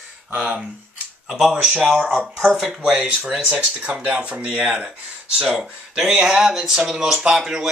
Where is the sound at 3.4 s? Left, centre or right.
Right.